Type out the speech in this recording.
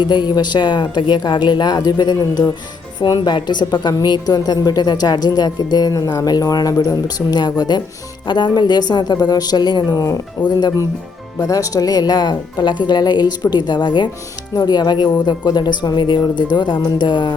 ಈ ವರ್ಷ ತೆಗಿಯೋಕ್ಕಾಗಲಿಲ್ಲ. ಅದು ಬೇರೆ ನಂದು ಫೋನ್ ಬ್ಯಾಟ್ರಿ ಸ್ವಲ್ಪ ಕಮ್ಮಿ ಇತ್ತು ಅಂತ ಅಂದ್ಬಿಟ್ಟು ಅದು ಚಾರ್ಜಿಂಗ್ ಹಾಕಿದ್ದೆ ನಾನು. ಆಮೇಲೆ ನೋಡೋಣ ಬಿಡು ಅಂದ್ಬಿಟ್ಟು ಸುಮ್ಮನೆ ಆಗೋದೆ. ಅದಾದಮೇಲೆ ದೇವಸ್ಥಾನ ಹತ್ರ ಬರೋ ಅಷ್ಟರಲ್ಲಿ, ನಾನು ಊರಿಂದ ಬರೋ ಅಷ್ಟರಲ್ಲಿ ಎಲ್ಲ ಪಲ್ಲಕ್ಕಿಗಳೆಲ್ಲ ಇಳಿಸ್ಬಿಟ್ಟಿದ್ದೆ ಅವಾಗೆ. ನೋಡಿ, ಅವಾಗೆ ಊರ ಕೋದಂಡಸ್ವಾಮಿ ದೇವ್ರದ್ದಿದು ರಾಮಂದ.